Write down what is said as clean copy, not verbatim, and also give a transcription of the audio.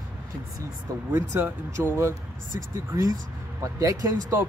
You can see it's the winter in Joburg, 6 degrees, but that can't stop.